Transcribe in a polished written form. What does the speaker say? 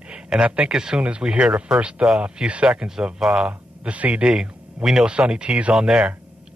And I think as soon as we hear the first few seconds of the CD, we know Sonny T's on there.